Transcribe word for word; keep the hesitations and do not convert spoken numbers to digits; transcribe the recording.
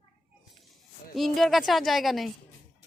Indoor গাছে আর জায়গা নেই।